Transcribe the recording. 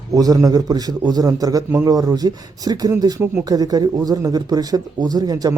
ओझर नगर परिषद ओझर अंतर्गत मंगळवार रोजी श्री किरण देशमुख, मुख्याधिकारी, ओझर नगर परिषद ओझर यांच्या.